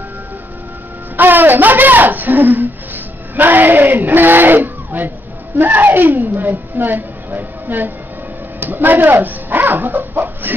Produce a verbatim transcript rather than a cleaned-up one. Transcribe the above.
Oh, my pillows! Mine! Mine! Mine. Mine! Mine. Mine. Mine. Mine. My pillows. Ow, what the fuck?